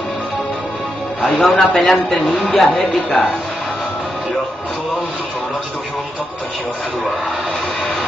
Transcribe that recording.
Ahí va una pelea entre ninjas épica. やっとあんたと同じ土俵に立った気がするわ。